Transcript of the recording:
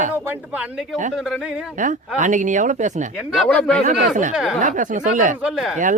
பண்ணிட்டு அன்னைக்கே விட்டுன்றேனே. அன்னைக்கு நீ எவ்வளவு பேசுன? என்ன பேசுன? என்ன பேசுன சொல்லு. சொல்லு.